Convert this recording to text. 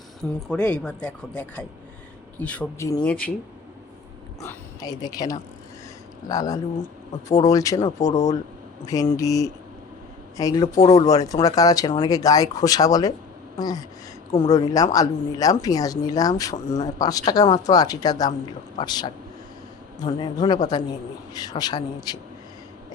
করে এইবার দেখো দেখাই কি সবজি নিয়েছি। এই দেখে নাও, লাল আলু, পোড়ল চেনো? পোড়ল, ভেন্ডি, এইগুলো পোড়ল বলে, তোমরা কারা চেনো? অনেকে গায়ে খোসা বলে। হ্যাঁ, কুমড়ো নিলাম, আলু নিলাম, পেঁয়াজ নিলাম। 5 টাকা মাত্র আটিটার দাম নিল পাট শাক। ধনে পাতা নিয়ে নি, শশা নিয়েছি।